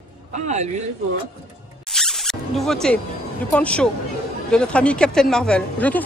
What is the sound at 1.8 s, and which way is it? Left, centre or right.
Music, centre.